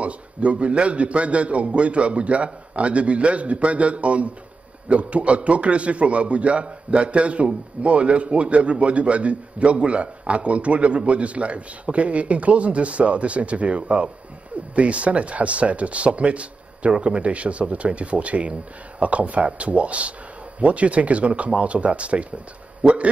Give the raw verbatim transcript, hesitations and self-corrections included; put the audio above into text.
They will be less dependent on going to Abuja, and they'll be less dependent on the autocracy from Abuja that tends to more or less hold everybody by the jugular and control everybody's lives. Okay, in closing this, uh, this interview, uh, the Senate has said to submit the recommendations of the twenty fourteen uh, confab to us. What do you think is going to come out of that statement? Well,